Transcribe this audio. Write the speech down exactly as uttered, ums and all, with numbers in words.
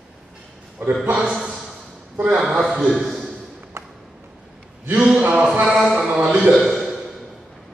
For the past three and a half years, you, our fathers and our leaders,